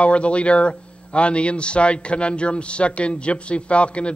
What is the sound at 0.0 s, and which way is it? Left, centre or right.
Speech, left.